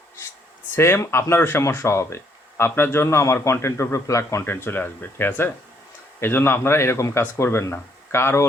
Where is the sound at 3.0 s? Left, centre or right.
Left.